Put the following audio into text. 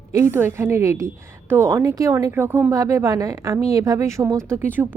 এই তো এখানে রেডি। তো অনেকে অনেক রকমভাবে বানায়, আমি এভাবে সমস্ত কিছু।